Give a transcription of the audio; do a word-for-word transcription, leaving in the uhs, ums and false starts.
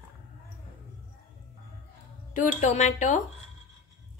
Two tomato.